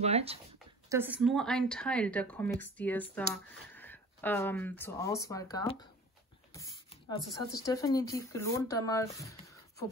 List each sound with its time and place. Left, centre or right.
0.0 s speech: centre
0.8 s speech: centre
7.6 s speech: centre